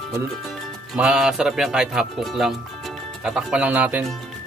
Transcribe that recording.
Masarap yan kahit half cook lang. Tatakpan lang natin.